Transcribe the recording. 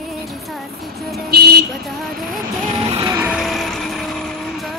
सांस चले, बता दे कैसे मैं जीऊंगा।